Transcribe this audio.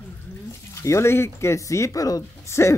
Y yo le dije que sí, pero se